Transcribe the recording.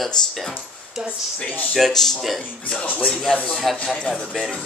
Dutch step. Dutch step. Dutch step. Well, you have to have a better.